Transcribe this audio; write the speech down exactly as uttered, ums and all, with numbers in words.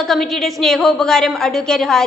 കമ്മിറ്റിയുടെ സ്നേഹോപഹാരം അഡ്വക്കേറ്റ്.